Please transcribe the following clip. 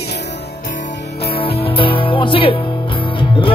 Come on, sing it.